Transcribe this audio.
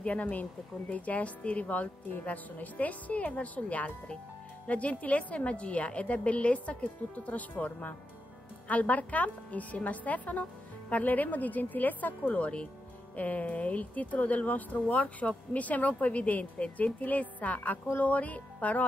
Quotidianamente con dei gesti rivolti verso noi stessi e verso gli altri. La gentilezza è magia ed è bellezza che tutto trasforma. Al Barcamp, insieme a Stefano, parleremo di gentilezza a colori. Il titolo del nostro workshop mi sembra un po' evidente: gentilezza a colori, parole.